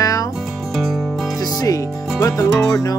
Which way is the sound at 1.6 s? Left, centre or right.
Left.